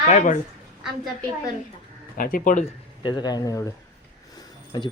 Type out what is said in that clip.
काय पडलं? आमचा पेपर होता. हा, ते पडू दे, त्याचं काय नाही एवढं. म्हणजे.